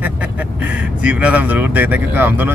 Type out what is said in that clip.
Cheapness हम जरूर देखते हैं, क्योंकि हम दोनों।